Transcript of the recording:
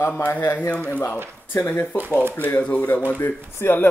I might have him and about 10 of his football players over there one day. See, I left.